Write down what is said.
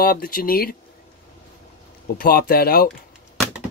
That you need. We'll pop that out.